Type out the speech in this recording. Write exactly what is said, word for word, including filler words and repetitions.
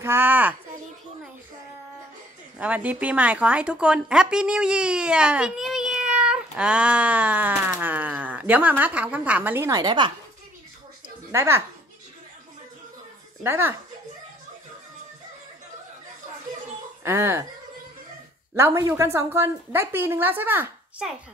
ค่ะ สวัสดีปีใหม่ค่ะ สวัสดีปีใหม่ขอให้ทุกคน Happy New Year Happy New Year. อ่า เดี๋ยวมามาถามคำถามมาลี่หน่อยได้ป่ะ ได้ป่ะ ได้ป่ะ เออ เรามาอยู่กันสองคนได้ปีหนึ่งแล้วใช่ป่ะ ใช่ค่ะ